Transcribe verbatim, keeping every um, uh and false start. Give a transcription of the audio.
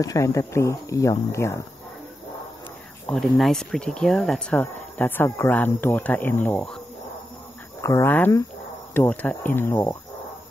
Trying to play young girl. Or the nice pretty girl, that's her, that's her granddaughter-in-law. Granddaughter-in-law.